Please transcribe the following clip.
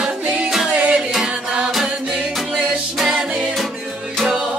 Legal alien, I'm an Englishman in New York.